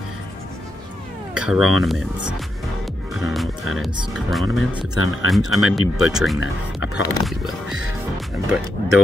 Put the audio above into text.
Chironomids. I don't know what that is. Chironomids? I might be butchering that. I probably will. But